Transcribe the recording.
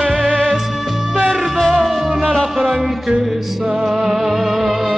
Perdona la franqueza.